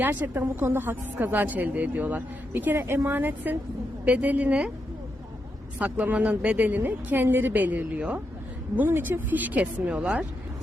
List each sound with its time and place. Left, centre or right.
0.0 s a woman's voice: right
5.8 s a woman's voice: centre